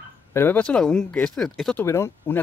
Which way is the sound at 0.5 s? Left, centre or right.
Centre.